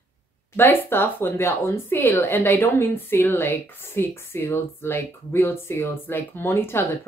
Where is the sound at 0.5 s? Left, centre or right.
Left.